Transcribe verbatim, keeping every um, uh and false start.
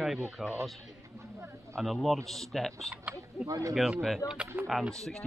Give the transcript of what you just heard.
Cable cars and a lot of steps to get up here, and sixty.